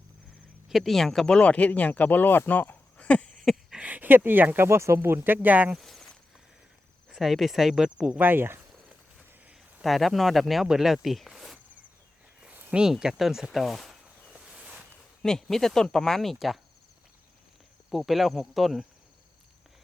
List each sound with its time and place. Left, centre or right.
0.7 s speech: centre
1.4 s speech: centre
2.5 s a sound: left
3.4 s a sound: centre
3.8 s speech: right
5.7 s speech: centre
7.1 s speech: centre
7.9 s cricket: centre
8.2 s speech: right
9.8 s speech: centre
12.7 s speech: centre
14.4 s a sound: centre
15.2 s speech: centre
17.9 s speech: centre